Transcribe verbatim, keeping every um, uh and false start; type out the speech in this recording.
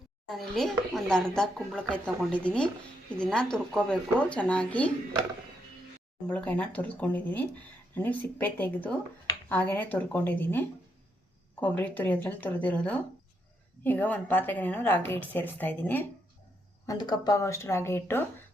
ನಾನಿಲ್ಲಿ ಒಂದು ಅರ್ಧ ಕುಂಬಳಕಾಯಿ ತೊಗೊಂಡಿದ್ದೀನಿ. ಇದನ್ನು ತುರ್ಕೋಬೇಕು ಚೆನ್ನಾಗಿ. ಕುಂಬಳಕಾಯಿನ ತುರಿದ್ಕೊಂಡಿದ್ದೀನಿ. ನನಗೆ ಸಿಪ್ಪೆ ತೆಗೆದು ಹಾಗೇ ತುರ್ಕೊಂಡಿದ್ದೀನಿ. ಕೊಬ್ಬರಿ ತುರಿಯೋದ್ರಲ್ಲಿ ತುರಿದಿರೋದು. ಈಗ ಒಂದು ಪಾತ್ರೆಗೆ ನಾನು ರಾಗಿ ಹಿಟ್ಟು ಸೇರಿಸ್ತಾ ಇದ್ದೀನಿ. ಒಂದು ಕಪ್ ಆಗುವಷ್ಟು ರಾಗಿ ಹಿಟ್ಟು.